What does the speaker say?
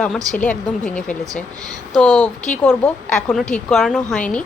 আমার ছেলে একদম ভেঙে ফেলেছে। তো কি করব, এখনও ঠিক করানো হয়নি।